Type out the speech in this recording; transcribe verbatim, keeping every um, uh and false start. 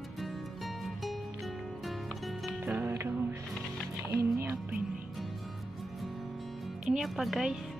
Terus ini apa ini? Ini apa guys?